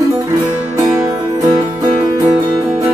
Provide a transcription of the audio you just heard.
(no speech)